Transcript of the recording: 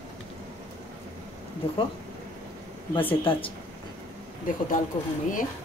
देखो, बस इतना। देखो दाल को हूँ मैं ये।